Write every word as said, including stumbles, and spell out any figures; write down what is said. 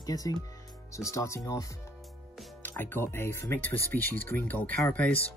Getting. So starting off, I got a Phormictopus species green gold carapace.